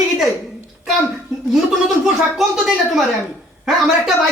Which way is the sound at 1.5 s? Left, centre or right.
Centre.